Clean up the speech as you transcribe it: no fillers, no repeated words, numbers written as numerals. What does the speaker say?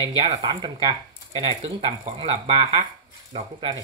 Em giá là 800k. Cái này cứng tầm khoảng là 3H. Đọt rút ra này.